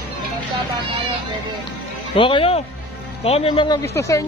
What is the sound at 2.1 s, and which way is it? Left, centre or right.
Speech, left.